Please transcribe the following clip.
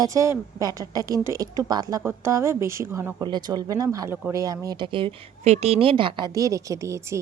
আছে, ব্যাটারটা কিন্তু একটু পাতলা করতে হবে, বেশি ঘন করলে চলবে না। ভালো করে আমি এটাকে ফেটিয়ে নিয়ে ঢাকা দিয়ে রেখে দিয়েছি।